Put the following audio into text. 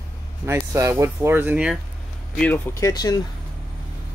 Nice wood floors in here. Beautiful kitchen.